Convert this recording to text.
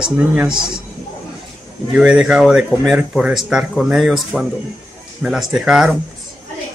Niñas, yo he dejado de comer por estar con ellos cuando me las dejaron.